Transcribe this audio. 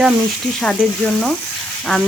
মিষ্টি স্বাদের জন্য আমি।